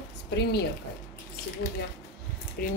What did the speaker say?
С примеркой. Сегодня.